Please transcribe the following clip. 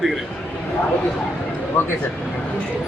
Okay sir.